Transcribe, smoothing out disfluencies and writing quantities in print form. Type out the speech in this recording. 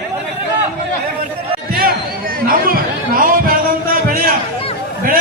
ನಾವು ಬೆಳೆದಂತ ಬೆಳೆಯ ಬೆಳೆ.